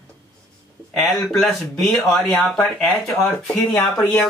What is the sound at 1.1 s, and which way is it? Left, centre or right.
Speech, centre.